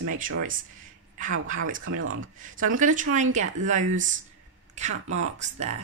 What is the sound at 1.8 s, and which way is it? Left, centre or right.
Speech, right.